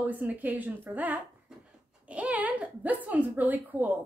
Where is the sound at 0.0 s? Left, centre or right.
Right.